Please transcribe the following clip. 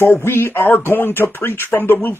For we are going to preach from the roof.